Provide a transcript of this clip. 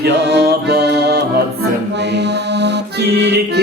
Я багат земних, тільки.